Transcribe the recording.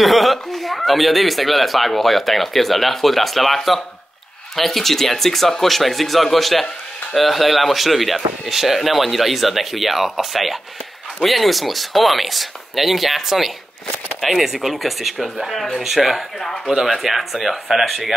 Amúgy a Davisnek le lett vágva a haja tegnap, képzeld el, fodrász levágta. Egy kicsit ilyen cikcakkos, meg zigzaggos, de legalább most rövidebb, és nem annyira izzad neki ugye a feje. Ugye Nyuszmusz, hova mész? Megyünk játszani? Megnézzük a Lucast is közben, ugyanis oda ment játszani a feleségem.